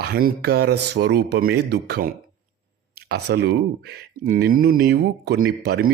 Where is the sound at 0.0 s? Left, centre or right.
Right.